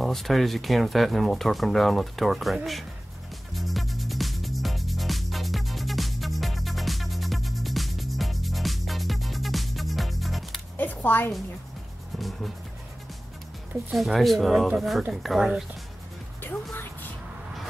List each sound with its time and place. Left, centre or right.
0.0 s speech: centre
3.5 s music: centre
10.8 s a sound: left
12.2 s music: centre
13.9 s speech: centre